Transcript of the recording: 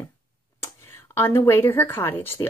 On the way to her cottage, the